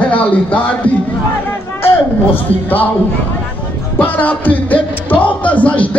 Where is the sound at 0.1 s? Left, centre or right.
Centre.